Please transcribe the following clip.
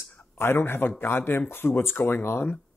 I don't have a goddamn clue what's going on.